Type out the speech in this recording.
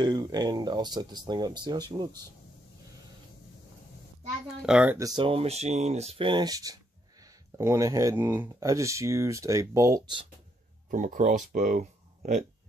And I'll set this thing up and see how she looks. All right, the sewing machine is finished. I went ahead and I just used a bolt from a crossbow. That